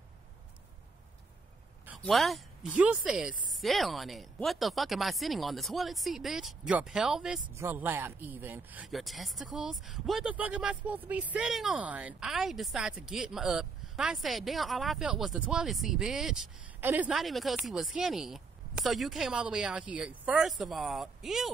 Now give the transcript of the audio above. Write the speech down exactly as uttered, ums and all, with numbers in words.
What? You said sit on it. What the fuck am I sitting on? The toilet seat, bitch? Your pelvis? Your lap, even. Your testicles? What the fuck am I supposed to be sitting on? I decide to get my up. I sat down. All I felt was the toilet seat, bitch. And it's not even because he was skinny. So you came all the way out here. First of all, ew.